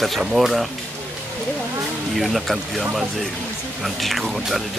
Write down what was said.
Zamora y una cantidad más de Francisco González.